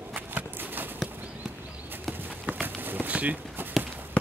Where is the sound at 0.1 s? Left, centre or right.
Right.